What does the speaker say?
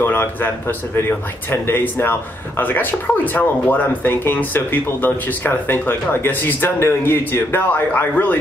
Going on because I haven't posted a video in like 10 days now. I was like, I should probably tell him what I'm thinking so people don't just kind of think like, oh, I guess he's done doing YouTube. No, I really